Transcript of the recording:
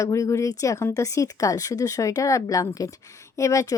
ঘুরে ঘুরে দেখছি এখন তো শীতকাল, শুধু সোয়েটার আর ব্ল্যাঙ্কেট। এবার।